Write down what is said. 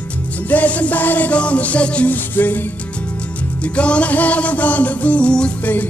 Someday somebody gonna set you straight. You're gonna have a rendezvous with fate.